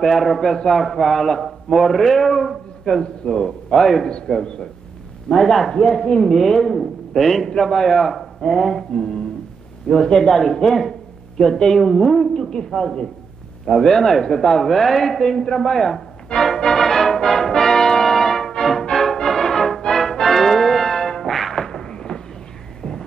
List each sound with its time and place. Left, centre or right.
0.0 s a man's voice: centre
2.9 s speech: centre
3.7 s speech: centre
5.4 s a man's voice: centre
5.7 s a man's voice: centre
12.4 s a man's voice: left
13.7 s speech: centre
16.3 s music: centre
21.6 s a sound: left